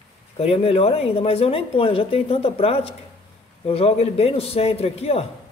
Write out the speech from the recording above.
Ficaria melhor ainda, mas eu nem ponho, eu já tenho tanta prática. Eu jogo ele bem no centro aqui, ó.